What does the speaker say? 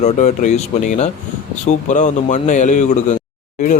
ரொட்டவேட்டரை use பண்ணிங்கன்னா சூப்பராக வந்து மண்ணை இலவி கொடுக்குங்க. வீடியோ.